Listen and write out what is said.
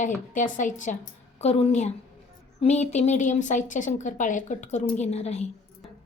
आहेत त्या साईजच्या करून घ्या. मी इथे मीडियम साईजच्या शंकरपाळ्या कट करून घेणार आहे.